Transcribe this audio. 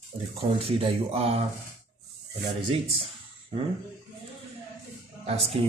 The country that you are, and that is it. Asking.